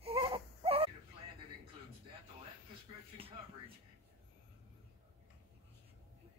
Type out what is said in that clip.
Get a plan that includes dental and prescription coverage.